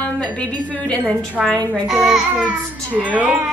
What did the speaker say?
Baby food and then trying regular foods too.